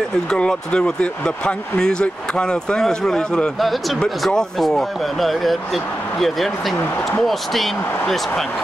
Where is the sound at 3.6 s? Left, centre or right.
Centre.